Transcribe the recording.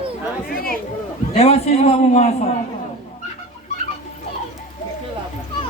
দেবাশিস বাবু মহাশয়।